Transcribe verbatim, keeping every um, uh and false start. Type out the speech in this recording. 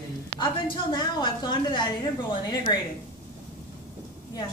Up until now, I've gone to that integral and integrated. Yeah.